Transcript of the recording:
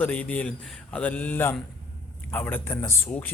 രീതിയിൽ അതെല്ലാം അവിടെ തന്നെ.